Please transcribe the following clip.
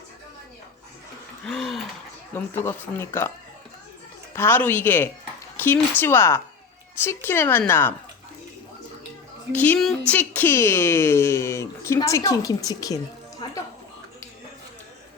너무 뜨겁습니까? 바로 이게 김치와 치킨의 만남. 김치킨. 김치킨, 김치킨. 맞아.